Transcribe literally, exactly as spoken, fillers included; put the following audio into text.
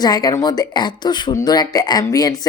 জায়গার মধ্যে এত সুন্দর একটা অ্যাম্বিয়েন্স।